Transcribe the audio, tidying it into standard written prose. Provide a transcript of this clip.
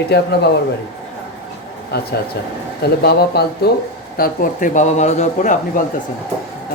এটা আপনার বাবার বাড়ি? আচ্ছা আচ্ছা, তাহলে বাবা পালতো, তারপর থেকে বাবা মারা যাওয়ার পরে আপনি পালতেছেন।